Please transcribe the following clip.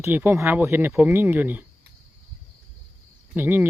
ที่ผมหาบ่เห็นเนี่ยผมยิงอยู่นี่ นี่ยิง